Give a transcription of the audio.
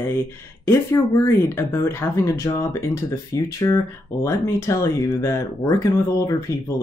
If you're worried about having a job into the future, let me tell you that working with older people